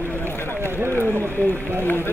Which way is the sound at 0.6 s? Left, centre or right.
Right.